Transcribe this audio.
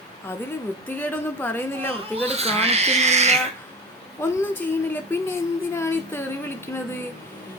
അതിൽ വൃത്തികേടൊന്നും പറയുന്നില്ല, വൃത്തികേട് കാണിക്കുന്നില്ല, ഒന്നും ചെയ്യുന്നില്ല. പിന്നെ എന്തിനാണ് ഈ തെറി വിളിക്കുന്നത്?